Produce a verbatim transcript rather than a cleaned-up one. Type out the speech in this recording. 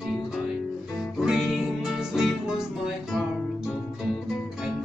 Line. Brimsley was my heart of gold, and